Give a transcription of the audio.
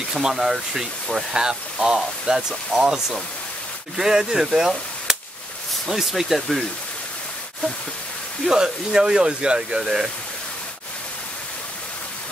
Come on our retreat for half off. That's awesome. Great idea, Dale. Let me smack that booty. You know, you always gotta go there.